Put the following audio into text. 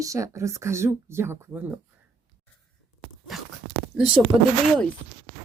Ще розкажу, як воно. Так, ну що, подивились?